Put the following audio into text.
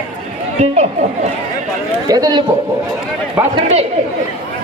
ఎదురు భాస్కర్ రెడ్డి.